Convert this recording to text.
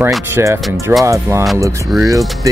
Crankshaft and driveline looks real thick.